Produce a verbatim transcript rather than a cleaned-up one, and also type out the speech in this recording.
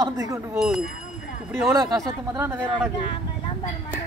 தூக்கி கொண்டு போகுது. இப்படி எவ்வளோ கஷ்டத்து மாத்திரம் அந்த வேலை நடக்குது.